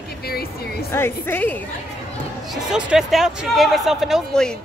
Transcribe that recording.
Very seriously. I see. She's so stressed out, she gave herself a nosebleed.